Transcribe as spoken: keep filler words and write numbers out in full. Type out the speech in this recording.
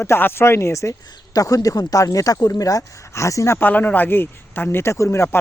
আশ্রয় নিয়েছে, তখন দেখুন তার নেতাকর্মীরা হাসিনা পালানোর আগেই তার নেতাকর্মীরা।